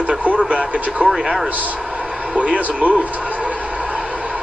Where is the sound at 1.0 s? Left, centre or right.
Centre.